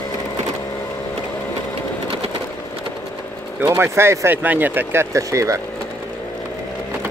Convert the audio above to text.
Jó, majd fej-fejt menjetek kettesével.